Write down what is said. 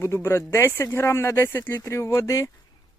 Буду брати 10 грам на 10 літрів води.